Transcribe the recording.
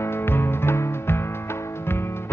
(no speech)